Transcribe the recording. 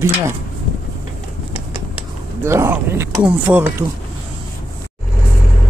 Bine. Da, confortul.